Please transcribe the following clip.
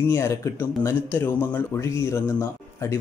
അരക്കെട്ടും നനുത്ത രോമങ്ങൾ ഒഴുകിയിറങ്ങുന്ന.